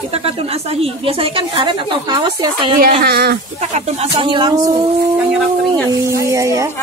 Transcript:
Kita katun Asahi. Biasanya kan karet atau kaos ya sayang. Iya. Kita katun Asahi langsung yang nyerap keringat. Iya ya.